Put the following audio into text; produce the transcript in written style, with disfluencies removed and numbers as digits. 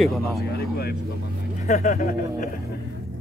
かな。やれ具合もたまんない。